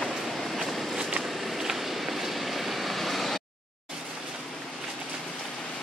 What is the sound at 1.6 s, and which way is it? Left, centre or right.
Vehicle, centre.